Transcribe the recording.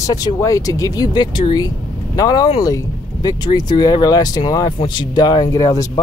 Such a way to give you victory, not only victory through everlasting life once you die and get out of this body.